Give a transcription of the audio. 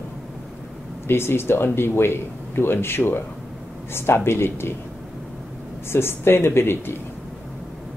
This is the only way to ensure stability, sustainability.